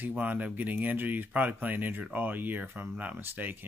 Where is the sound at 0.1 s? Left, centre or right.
Right.